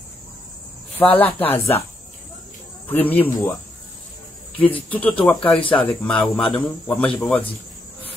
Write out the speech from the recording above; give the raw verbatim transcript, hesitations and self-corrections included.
Falataza. Premye mo a. Ki vle di toutotan w ap karese avèk mari ou madanm ou, w ap manje pa w ap di.